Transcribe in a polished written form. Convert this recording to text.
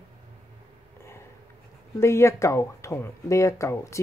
呢一嚿同呢一嚿之。